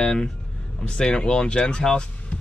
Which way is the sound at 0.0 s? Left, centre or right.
Left.